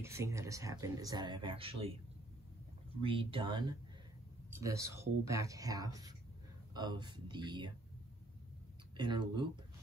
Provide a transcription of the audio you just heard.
Thing that has happened is that I've actually redone this whole back half of the inner loop.